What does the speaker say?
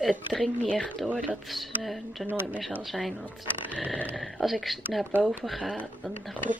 Het dringt niet echt door dat ze er nooit meer zal zijn. Want als ik naar boven ga, dan roep